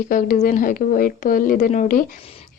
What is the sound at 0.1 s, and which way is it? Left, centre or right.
Speech, left.